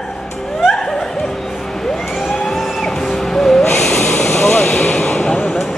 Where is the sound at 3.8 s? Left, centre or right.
Centre.